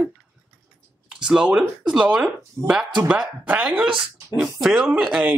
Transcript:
It's loading. It's loading. Back to back bangers. You feel me? Hey.